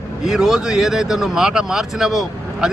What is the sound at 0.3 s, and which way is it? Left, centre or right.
Speech, centre.